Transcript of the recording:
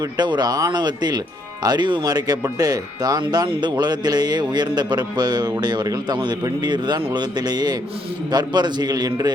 விட்ட ஒரு ஆணவத்தில் அறிவு மறைக்கப்பட்டு தான் தான் இந்த உலகத்திலேயே உயர்ந்த பிறப்பு உடையவர்கள், தமது பெண்டீர் தான் உலகத்திலேயே கற்பரசிகள் என்று.